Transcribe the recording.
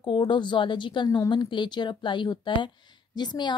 Code of zoological nomenclature apply होता है, जिसमें।